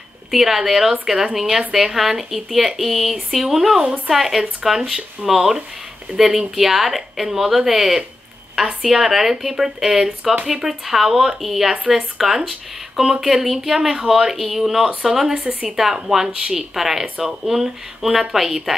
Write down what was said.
Tiraderos que las niñas dejan y si uno usa el scrunch mode de limpiar, el modo de así agarrar el Scott paper towel y hazle scrunch, como que limpia mejor y uno solo necesita one sheet para eso, una toallita.